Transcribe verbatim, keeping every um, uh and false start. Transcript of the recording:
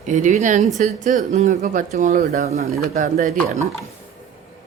എരിവിനനുസരിച്ച് നിങ്ങൾക്ക് പച്ചമുളക് ഇടാവുന്നതാണ്. ഇത് കാന്താരിയാണ്.